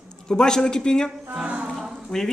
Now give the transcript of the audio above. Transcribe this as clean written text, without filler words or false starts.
Побачили кипіння? Так. Уявіть.